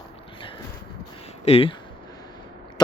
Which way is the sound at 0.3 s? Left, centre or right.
Centre.